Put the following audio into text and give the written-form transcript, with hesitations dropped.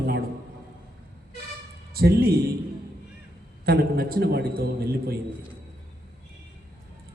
ఉన్నాడు. చెల్లి తనకు నచ్చిన వాడితో వెళ్ళిపోయింది.